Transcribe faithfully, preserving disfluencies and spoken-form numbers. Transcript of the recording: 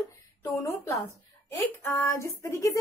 Tonoplast. एक आ, जिस तरीके से।